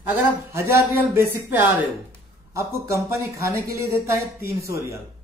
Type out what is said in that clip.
अगर आप 1000 रियाल बेसिक पे आ रहे हो, आपको कंपनी खाने के लिए देता है 300 रियाल।